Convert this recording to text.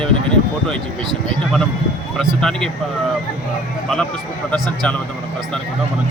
అదేవిధంగానే photo exhibition. అయితే మనం ప్రస్తుతానికి ఫల పుష్ప ప్రదర్శన చాలా వద్ద మనం ప్రస్తుతానికి ఉన్నాం. మనం.